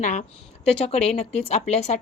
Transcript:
ना, त्याच्याकडे नक्कीच आपल्यासाठी.